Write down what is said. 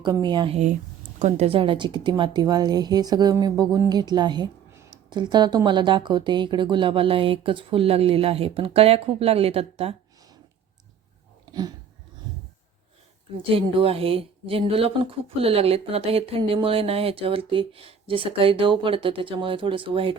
कमी आहे, कोणत्या झाडाची किती माती वाळली, हे सगळं मी बघून घेतलं आहे. चला तुम्हाला दाखवते. इकडे गुलाबाला एकच फूल लागलेलं आहे, पण कळ्या खूप लागलेत आत्ता. झेंडू आहे, झेंडूला पण खूप फुलं लागलेत, पण आता हे थंडीमुळे ना ह्याच्यावरती जे सकाळी दव पडतं त्याच्यामुळे थोडंसं व्हाईट.